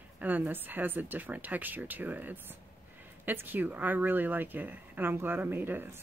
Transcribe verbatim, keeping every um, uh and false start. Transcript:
And then this has a different texture to it. It's, it's cute. I really like it, and I'm glad I made it.